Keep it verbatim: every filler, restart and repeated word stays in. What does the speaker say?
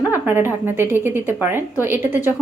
আপনারা ঢাকনাতে ঢেকে দিতে পারেন। তো এটাতে যখন